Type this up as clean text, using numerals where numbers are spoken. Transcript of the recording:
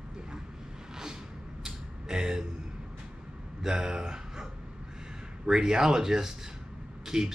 Yeah. And the radiologist keeps